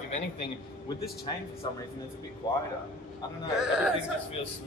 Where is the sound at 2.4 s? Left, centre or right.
Centre.